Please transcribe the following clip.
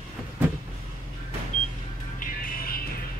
(no speech)